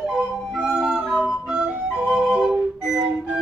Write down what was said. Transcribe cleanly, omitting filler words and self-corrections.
(no speech)